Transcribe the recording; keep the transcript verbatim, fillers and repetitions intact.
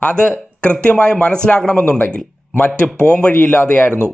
അത് കൃത്യമായി മനസ്സിലാക്കണമെന്നുണ്ടെങ്കിൽ മറ്റ് പോംവഴിയില്ലാതെയായിരുന്നു.